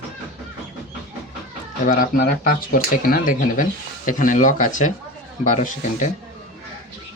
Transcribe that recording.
এবার আপনারা টাচ করছে কিনা দেখে নেবেন। এখানে লক আছে 12 সেকেন্ডে।